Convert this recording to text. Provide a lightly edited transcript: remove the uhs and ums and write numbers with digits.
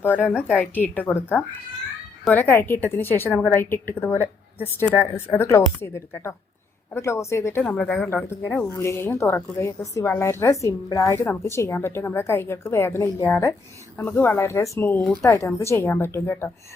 പോലെ ഒന്ന് കയറ്റിയിട്ട് കൊടുക്കാം. അതുപോലെ കയറ്റിയിട്ടതിന് ശേഷം നമുക്ക് ടിക് ടിക് ഇതുപോലെ ജസ്റ്റ് അത് ക്ലോസ് ചെയ്തെടുക്കാം കേട്ടോ. അത് ക്ലോസ് ചെയ്തിട്ട് നമ്മളിത് കണ്ടോ, ഇതിങ്ങനെ ഊരുകയും തുറക്കുകയും ഒക്കെ വളരെ സിമ്പിളായിട്ട് നമുക്ക് ചെയ്യാൻ പറ്റും. നമ്മുടെ കൈകൾക്ക് വേദന ഇല്ലാതെ നമുക്ക് വളരെ സ്മൂത്തായിട്ട് നമുക്ക് ചെയ്യാൻ പറ്റും കേട്ടോ.